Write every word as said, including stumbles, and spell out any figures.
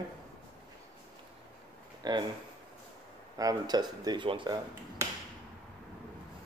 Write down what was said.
And I haven't tested these ones out.